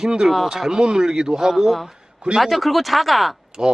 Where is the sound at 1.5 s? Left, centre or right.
Centre.